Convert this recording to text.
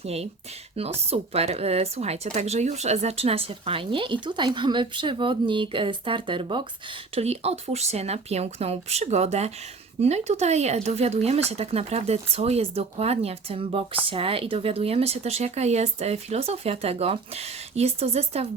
No super, słuchajcie, także już zaczyna się fajnie i tutaj mamy przewodnik Starter Box, czyli otwórz się na piękną przygodę. No i tutaj dowiadujemy się tak naprawdę, co jest dokładnie w tym boksie i dowiadujemy się też, jaka jest filozofia tego. Jest to zestaw